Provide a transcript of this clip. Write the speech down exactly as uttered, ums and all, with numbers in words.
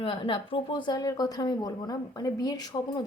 না, প্রপোজালের কথা আমি বলবো না, মানে বিয়ের স্বপ্ন।